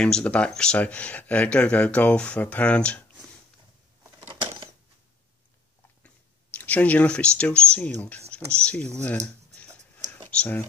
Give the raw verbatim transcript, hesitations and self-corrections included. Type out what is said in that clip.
At the back, so uh, Go Go Golf for a pound. Strange enough, it's still sealed. It's got a seal there. So.